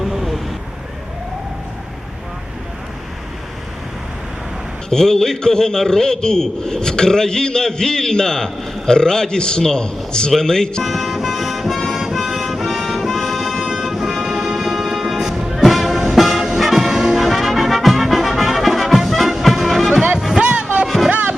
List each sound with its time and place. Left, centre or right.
0.0 s vehicle: centre
4.9 s a man's voice: centre
10.8 s music: centre
16.6 s brass instrument: centre
20.1 s music: centre
20.8 s music: centre
21.1 s music: right